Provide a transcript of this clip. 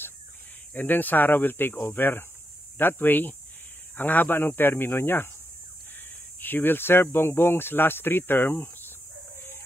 And then Sara will take over. That way, ang haba ng termino niya. She will serve Bongbong's last three terms.